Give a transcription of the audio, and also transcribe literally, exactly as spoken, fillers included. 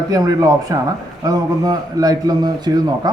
ചെയ്യാൻ വേണ്ടിയിട്ടുള്ള ഓപ്ഷനാണ്. അത് നമുക്കൊന്ന് ലൈറ്റിലൊന്ന് ചെയ്ത് നോക്കാം.